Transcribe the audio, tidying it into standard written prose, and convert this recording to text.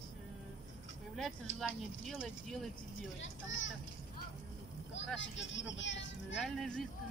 Появляется желание делать, делать и делать, потому что как раз идет выработка синовиальной жидкости.